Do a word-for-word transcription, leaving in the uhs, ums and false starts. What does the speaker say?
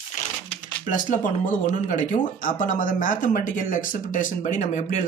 ப்ளஸில் பண்ணும்போது ஒன்றுன்னு கிடைக்கும். அப்போ நம்ம அதை மேத்தமெட்டிக்கல் எக்ஸ்பெக்டேஷன் படி நம்ம எப்படி எழுத